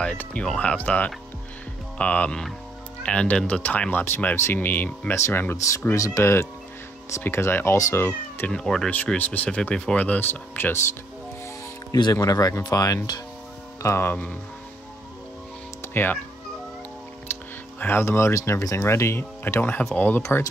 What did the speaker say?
You won't have that. And in the time lapse, you might have seen me messing around with the screws a bit. It's because I also didn't order screws specifically for this. I'm just using whatever I can find. Yeah. I have the motors and everything ready. I don't have all the parts.